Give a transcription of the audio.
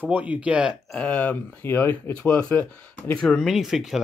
For what you get, you know, it's worth it. And if you're a minifig